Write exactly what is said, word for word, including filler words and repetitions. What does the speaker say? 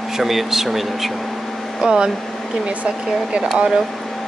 Show me, show me that, show me. Well, um, give me a sec here. I get an auto.